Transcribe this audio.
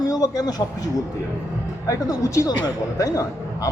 আমিও বা কেন সব কিছু বলতে যাবো? আর এটা তো উচিতও নয় বলা, তাই নয়?